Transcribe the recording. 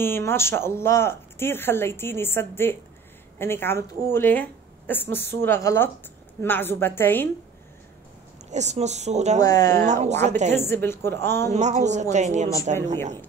ما شاء الله كتير خليتيني صدق انك عم تقولي اسم السورة غلط، المعوذتين اسم السورة وعم بتهزي بالقرآن المعوذتين يا مدام ويمين.